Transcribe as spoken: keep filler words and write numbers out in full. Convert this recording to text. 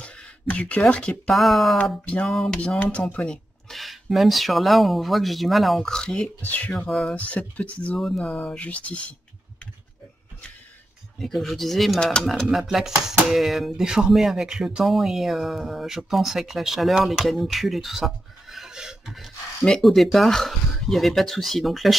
du cœur qui est pas bien, bien tamponné. Même sur là, on voit que j'ai du mal à ancrer sur euh, cette petite zone euh, juste ici. Et comme je vous disais, ma, ma, ma plaque s'est déformée avec le temps et euh, je pense avec la chaleur, les canicules et tout ça. Mais au départ, il n'y avait pas de souci. Donc là,